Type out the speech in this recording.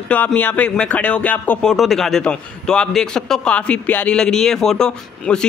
तो आप यहाँ पे मैं खड़े होकर आपको फोटो दिखा देता हूँ। तो आप देख सकते हो काफ़ी प्यारी लग रही है फोटो। उसी।